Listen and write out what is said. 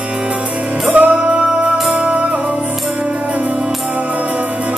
No friend of